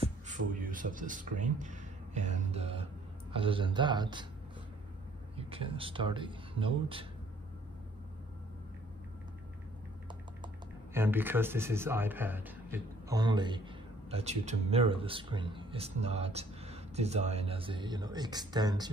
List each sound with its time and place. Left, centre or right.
0.3 s speech: right
5.3 s speech: centre
10.4 s speech: centre